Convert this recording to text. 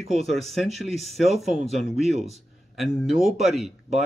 Vehicles are essentially cell phones on wheels, and nobody buys.